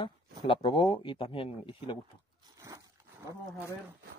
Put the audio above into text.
La probó y también y sí le gustó. Vamos a ver.